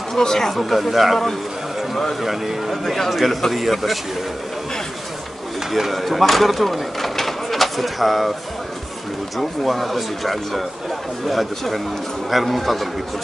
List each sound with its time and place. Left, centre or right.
0.2 s speech: centre
0.5 s speech: centre
3.1 s speech: centre
5.7 s speech: centre
9.4 s speech: centre